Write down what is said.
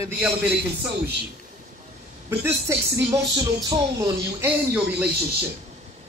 The elevator consoles you. But this takes an emotional toll on you and your relationship.